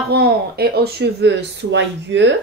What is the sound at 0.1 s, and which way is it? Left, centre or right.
Speech, right.